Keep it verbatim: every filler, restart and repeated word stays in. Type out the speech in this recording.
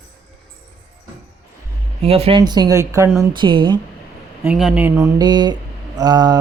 ఇంకా ఫ్రెండ్స్, ఇంకా ఇక్కడ నుంచి ఇంకా నేను నుండి.